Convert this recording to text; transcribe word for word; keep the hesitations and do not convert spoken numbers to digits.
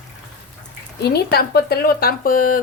Ini tanpa telur, tanpa.